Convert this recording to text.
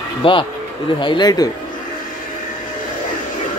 బా ఇది హైలైట్.